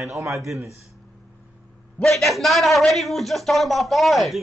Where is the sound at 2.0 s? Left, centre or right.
Centre.